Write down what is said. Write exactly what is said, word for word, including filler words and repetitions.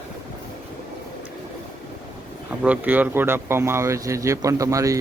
આપણો QR code આપવામાં આવે છે. જે પણ તમારી.